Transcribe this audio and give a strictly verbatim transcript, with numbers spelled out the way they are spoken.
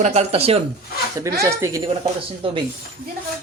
Nakaltas yun. Sabi mo sa stick, hindi ko nakaltas yung tubig. Hindi na.